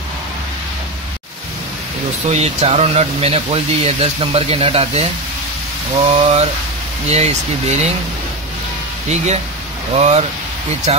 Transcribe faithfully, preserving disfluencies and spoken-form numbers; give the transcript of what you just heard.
तो दोस्तों ये चारों नट मैंने खोल दी, ये दस नंबर के नट आते हैं और ये इसकी बेरिंग, ठीक है। और ये चारों।